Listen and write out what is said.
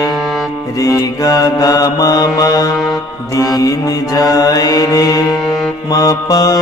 রে গা গা মা মা দিন যায় রে, মা পা।